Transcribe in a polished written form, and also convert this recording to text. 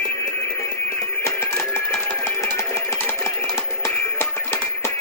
(no speech)